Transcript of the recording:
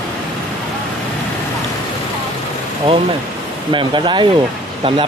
โอ้แหม่มก็ได้อยู่สำหรับ